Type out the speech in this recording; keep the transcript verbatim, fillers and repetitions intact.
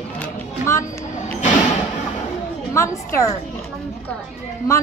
Mon Monster. Monster.